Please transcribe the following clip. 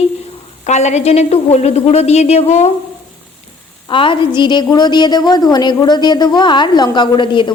কালারের জন্য একটু হলুদ গুঁড়ো দিয়ে দেবো, আর জিরে গুঁড়ো দিয়ে দেবো, ধনে গুঁড়ো দিয়ে দেবো, আর লঙ্কা গুঁড়ো দিয়ে দেবো।